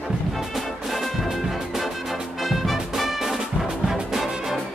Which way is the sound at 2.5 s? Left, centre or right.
Centre.